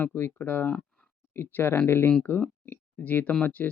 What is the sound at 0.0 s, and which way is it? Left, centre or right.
Speech, left.